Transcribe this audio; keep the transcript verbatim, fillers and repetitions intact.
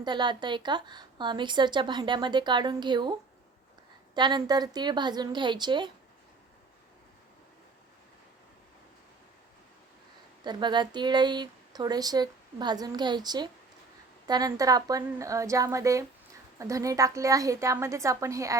त्याला आता एका मिक्सरच्या भांड्यामध्ये काढून घेऊ. त्यानंतर तीळ भाजून घ्यायचे. तर बघा तीळही थोडेसे भाजून घ्यायचे. त्यानंतर आपण ज्यामध्ये धने टाकले आहे त्यामध्येच आपण हे.